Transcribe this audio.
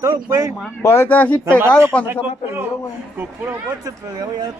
Todo, pues. Pues está así pegado cuando se me prendió, güey. Con puro boxe, pero ya.